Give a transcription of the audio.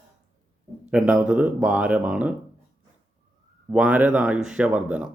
രണ്ടാമത്തത് വാരമാണ്. വാരദായുഷ്യവർദ്ധനം.